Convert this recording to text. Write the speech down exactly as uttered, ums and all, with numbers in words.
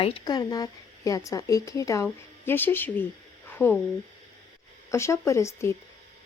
वाईट करणार याचा एकही डाव यशस्वी होऊ. अशा परिस्थितीत.